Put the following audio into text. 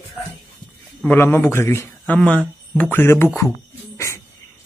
बोला अम्मा भूख लग रही, अम्मा भूख लग रही, भूख।